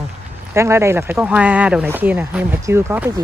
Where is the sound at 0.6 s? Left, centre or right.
Centre.